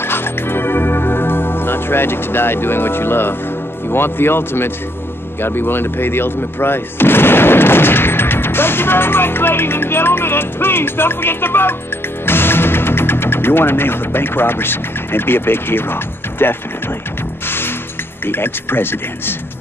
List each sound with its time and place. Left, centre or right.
0.0 s music: left
3.9 s speech: left
17.5 s music: left
18.2 s speech: left